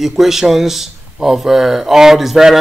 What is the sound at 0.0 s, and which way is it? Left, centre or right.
Speech, centre.